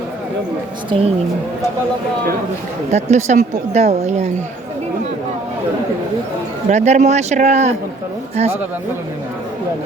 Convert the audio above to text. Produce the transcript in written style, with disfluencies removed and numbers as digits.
Stain. 310 daw, ayan. Brother mo Ashra.